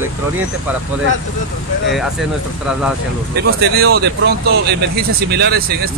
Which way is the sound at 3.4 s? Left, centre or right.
Right.